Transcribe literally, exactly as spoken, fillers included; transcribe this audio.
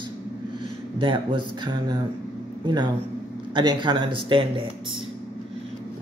That was kind of, you know, I didn't kind of understand that.